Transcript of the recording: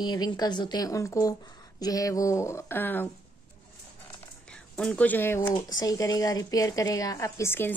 Wrinkles होते हैं उनको जो है वो सही करेगा, रिपेयर करेगा आपकी स्किन।